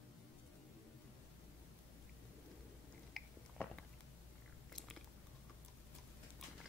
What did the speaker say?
(no speech)